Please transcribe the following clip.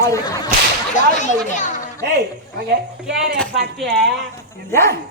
யாரு மயிறு? ஏய் வாங்க. கேரே பாட்டிய. என்ன?